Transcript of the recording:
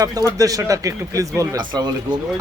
আপনার উদ্দেশ্যটাকে একটু প্লিজ বলবেন। আসসালামু আলাইকুম।